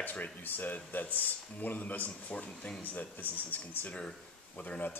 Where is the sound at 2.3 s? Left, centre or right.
Left.